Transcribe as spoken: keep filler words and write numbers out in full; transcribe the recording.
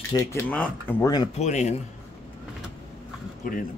Take him out, and we're gonna put in, put in a